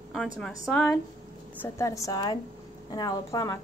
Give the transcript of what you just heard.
Onto my slide, set that aside, and I'll apply my